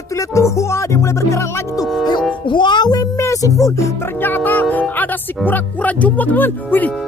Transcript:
Lihat tuh, wah, dia mulai bergerak lagi tuh. Ayo, wow, amazing full. Ternyata ada si kura-kura jumbo teman. Wih,